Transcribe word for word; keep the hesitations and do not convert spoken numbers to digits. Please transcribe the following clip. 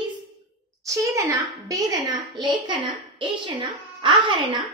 ಛೇದನ, ಭೇದನ, ಲೇಖನ, ಏಷನ, ಆಹರಣ.